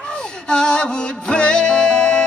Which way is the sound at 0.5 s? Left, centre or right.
Centre.